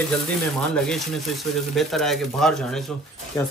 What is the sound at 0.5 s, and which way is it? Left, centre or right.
Speech, centre.